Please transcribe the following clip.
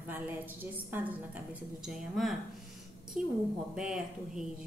Valete de espadas na cabeça do Can Yaman, que o Roberto, o rei de